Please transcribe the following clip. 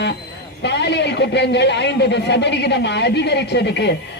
பாலியல் குற்றங்கள் 50% அதிகரிச்சதுக்கு.